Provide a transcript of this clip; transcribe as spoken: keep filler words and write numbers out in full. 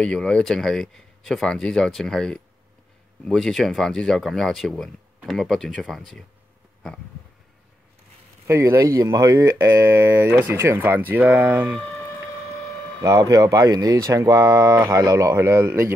要啦，淨係出飯紙就淨係每次出完飯紙就撳一下切換，咁啊不斷出飯紙啊。譬如你嫌佢誒、有時出完飯紙啦，嗱，譬如我擺完啲青瓜蟹柳落去咧，你嫌。